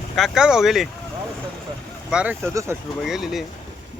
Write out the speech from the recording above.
काका, भाव गेले? 1267 रुपये गेलेले.